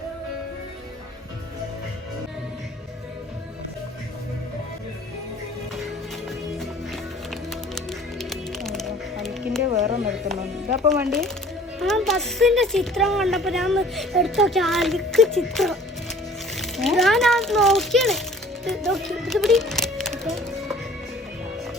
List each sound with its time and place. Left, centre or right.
6.2 s music: centre
10.8 s speech: centre